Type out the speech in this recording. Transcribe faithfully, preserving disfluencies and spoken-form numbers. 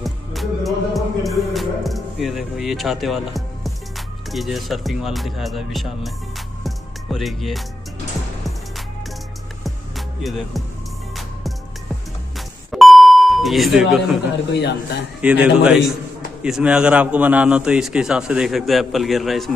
ये देखो, ये छाते वाला, ये जो सर्फिंग वाला दिखाया था विशाल ने, और एक ये, ये देखो, ये देखो, हर कोई जानता है। ये देखो गाइस, इसमें अगर आपको बनाना हो तो इसके हिसाब से देख सकते हो, एप्पल गिर रहा है इसमें।